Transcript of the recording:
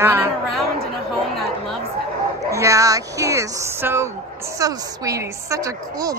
Running around in a home that loves him. Yeah, he is so, so sweet. He's such a cool